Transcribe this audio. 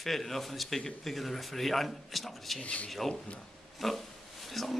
Fair enough, and it's big of the referee, and it's not going to change the result. No. But as long